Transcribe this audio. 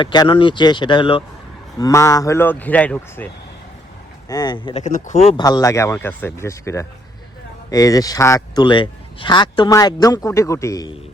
কেন নিচে, সেটা হলো মা হলো ঘিরায় ঢুকছে। হ্যাঁ, এটা কিন্তু খুব ভাল লাগে আমার কাছে, বিশেষ করে এই যে শাক তুলে, শাক তো মা একদম কুটি কুটি।